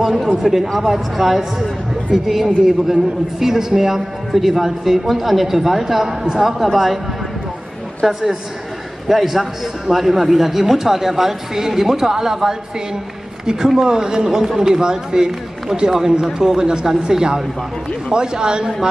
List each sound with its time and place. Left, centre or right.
0.0 s a man's voice: centre
8.1 s a man's voice: centre
13.7 s a man's voice: centre